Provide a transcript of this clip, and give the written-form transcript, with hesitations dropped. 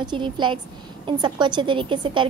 Chilli flakes, इन सबको अच्छे तरीके से कर।